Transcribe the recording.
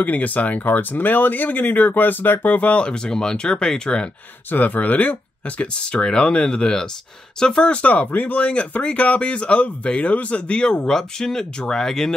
getting assigned cards in the mail, and even getting to request a deck profile every single month you're a patron. So without further ado, let's get straight on into this. So first off, we're playing 3 copies of Veidos, the Eruption Dragon